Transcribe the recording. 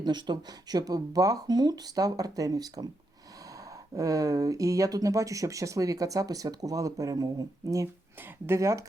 Щоб Бахмут став Артемівськом. І я тут не бачу, щоб щасливі кацапи святкували перемогу. Ні. Дев'ятка.